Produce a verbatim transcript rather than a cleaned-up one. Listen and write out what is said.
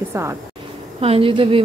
के साथ। हाँ जी, तो।